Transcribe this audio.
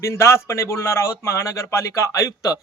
बिनधास्तपणे बोलणार आहोत. महानगरपालिका आयुक्त.